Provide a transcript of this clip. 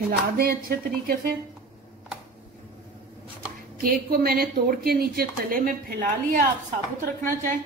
हिला दें अच्छे तरीके से। केक को मैंने तोड़ के नीचे तले में फैला लिया, आप साबुत रखना चाहें।